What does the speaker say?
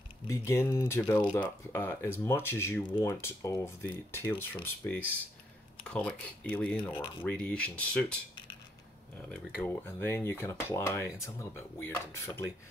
Begin to build up as much as you want of the Tales from Space comic alien or radiation suit. There we go. And then you can apply, it's a little bit weird and fiddly.